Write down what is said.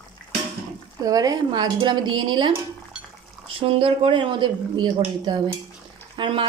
এবারে মাছগুলো আমি দিয়ে নিলাম, সুন্দর করে এর মধ্যে ইয়ে করে নিতে হবে। আর মাছ।